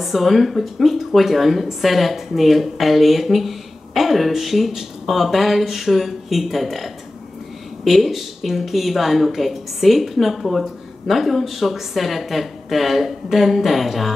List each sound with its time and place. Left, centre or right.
0.0 s speech: centre